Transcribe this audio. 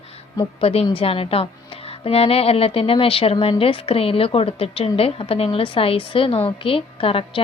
30 ഇഞ്ചാണ് കേട്ടോ. അപ്പോൾ ഞാൻ എല്ലാത്തിന്റെ മെഷർമെൻറ്റ് സ്ക്രീനിൽ കൊടുത്തിട്ടുണ്ട്. അപ്പോൾ നിങ്ങൾ സൈസ് നോക്കി കറക്റ്റ്.